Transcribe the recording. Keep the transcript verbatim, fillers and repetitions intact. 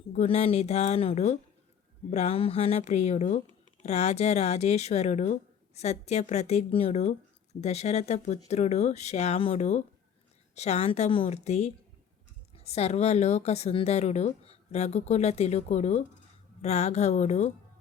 గుణనిధానుడు, బ్రాహ్మణప్రియుడు, రాజరాజేశ్వరుడు, సత్యప్రతిజ్ఞుడు, దశరథపుత్రుడు శ్యాముడు, శాంతమూర్తి, సర్వలోకసుందరుడు, రఘుకుల తిలకుడు రాఘవుడు.